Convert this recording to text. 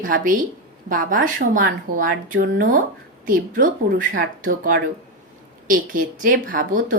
ভাবেই বাবা সমান হওয়ার জন্য তীব্র পুরুষার্থ করো। এক্ষেত্রে ভাবো।